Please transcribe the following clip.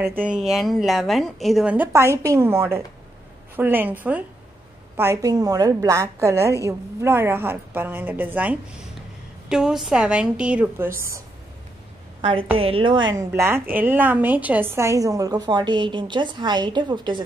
அடுத்து N11. இது வந்து piping model, full and full piping model, black colour. எவ்வளோ அழகாக இருக்குது பாருங்கள் இந்த design. 270 rupees. அடுத்து yellow and black. எல்லாமே செஸ்ட் சைஸ் உங்களுக்கு 48 inches, height 56.